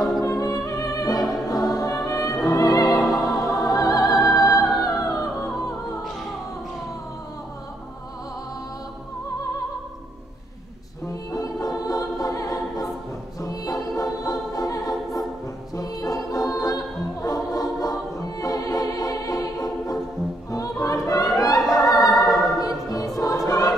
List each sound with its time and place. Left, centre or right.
0.2 s music: left
11.3 s music: left